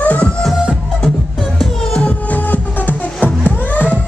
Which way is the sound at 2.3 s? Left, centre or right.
Left.